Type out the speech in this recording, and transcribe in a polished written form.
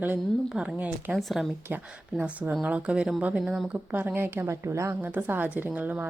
എന്നും പറഞ്ഞയക്കാൻ ശ്രമിക്കുക. പിന്നെ അസുഖങ്ങളൊക്കെ വരുമ്പോൾ പിന്നെ നമുക്ക് പറഞ്ഞയക്കാൻ പറ്റില്ല. അങ്ങനത്തെ സാഹചര്യങ്ങളിൽ.